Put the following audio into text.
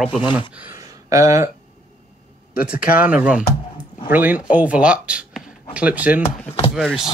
Problem, hasn't I? The Turkana run, brilliant, overlapped, clips in, very